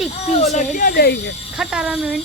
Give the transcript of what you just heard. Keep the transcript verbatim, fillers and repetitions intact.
ઓલા ક્યાં જાય છે? ખટારાનું.